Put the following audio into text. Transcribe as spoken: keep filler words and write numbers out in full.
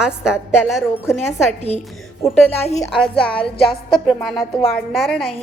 असतात त्याला रोखण्यासाठी, कुठलाही आजार जास्त प्रमाणात वाढणार नाही.